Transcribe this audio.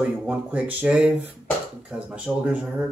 You one quick shave because my shoulders are hurting.